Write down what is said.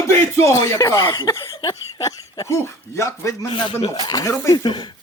Роби цього, я кажу! Фух, як ви мене виносите? Не роби цього.